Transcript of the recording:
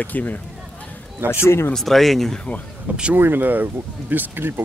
Такими осенними настроениями. А почему именно без клипа?